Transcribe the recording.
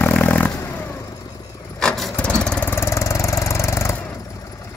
(no speech)